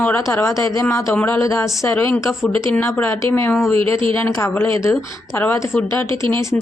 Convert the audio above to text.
కూడా తర్వాత అయితే మా తమ్ముడాలు దాస్తారు. ఇంకా ఫుడ్ తిన్నప్పుడు అటు మేము వీడియో తీయడానికి అవ్వలేదు. తర్వాత ఫుడ్ అటు తినేసిన.